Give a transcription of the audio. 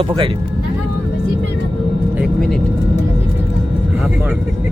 પકડ્યું. એક મિનિટ. હા, પણ.